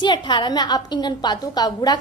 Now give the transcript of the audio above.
18 में आप इन अनुपातों का गुणा।